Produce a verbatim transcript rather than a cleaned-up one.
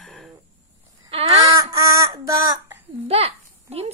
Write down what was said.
A. A, A, ba. Ba. Diem.